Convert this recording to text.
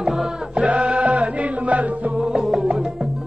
جاني المرسول.